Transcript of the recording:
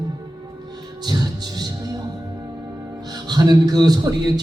저 주세요 하는 그 소리에.